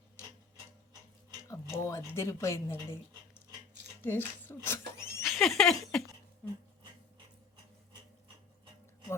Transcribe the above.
అబ్బో, అద్దరిపోయిందండి టేస్ట్.